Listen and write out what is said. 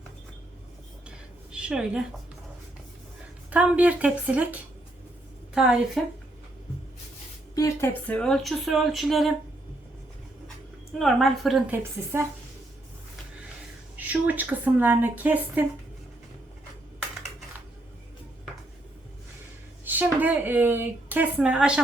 Şöyle. Tam bir tepsilik tarifim. Bir tepsi ölçüsü ölçülerim. Normal fırın tepsisi. Şu uç kısımlarını kestim. Şimdi kesme aşaması.